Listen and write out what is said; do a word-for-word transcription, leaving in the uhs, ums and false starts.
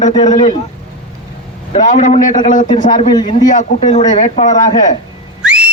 தேர்தலில் திராவிட முன்னேற்ற கழகத்தின் சார்பில் இந்தியா கூட்டணியுடைய வேட்பாளராக.